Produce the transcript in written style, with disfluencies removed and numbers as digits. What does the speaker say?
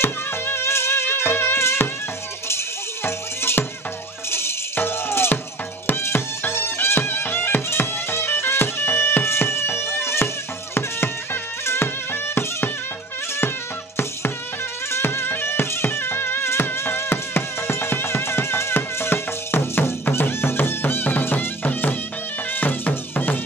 (no speech)